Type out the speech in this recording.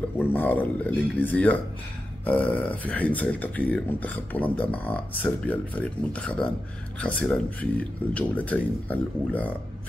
والمهارة الإنجليزية، في حين سيلتقي منتخب بولندا مع صربيا، الفريق منتخبان الخاسران في الجولتين الأولى.